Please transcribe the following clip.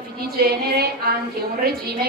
Di genere anche un regime.